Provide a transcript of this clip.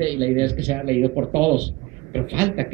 Y la idea es que sea leído por todos, pero falta.